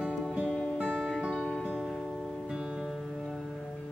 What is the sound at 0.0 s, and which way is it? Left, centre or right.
Music, right.